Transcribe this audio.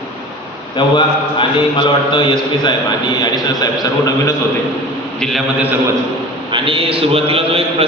तेव्हा आणि मला वाटतं SP साहेब आणि ॲडिशनल साहेब सर्व नवीनच होते जिल्ह्यामध्ये सर्वच. आणि सुरुवातीला जो एक